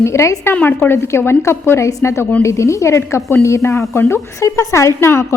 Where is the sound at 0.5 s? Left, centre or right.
Left.